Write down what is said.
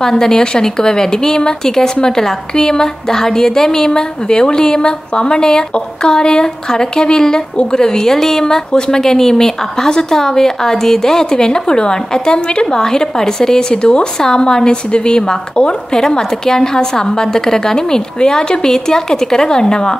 ස්පන්දනය ක්ෂණිකව වැඩිවීම, තිගැස්මට ලක්වීම, දහඩිය දැමීම, වෙවුලීම, වමනය, ඔක්කාරය, කරකැවිල්ල, උග්‍ර වියලීම, හුස්ම ගැනීමේ අපහසුතාවය ආදී දෑ ඇති වෙන්න පුළුවන්. ඇතැම් විට බාහිර පරිසරයේ සිදු වූ සාමාන්‍ය සිදුවීමක් ඔවුන් පෙර මතකයන් හා සම්බන්ධ කර ගනිමින් ව්‍යාජ භීතියක් ඇති කර ගන්නවා.